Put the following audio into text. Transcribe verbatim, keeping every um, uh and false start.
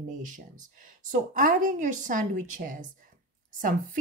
Nations. So adding your sandwiches some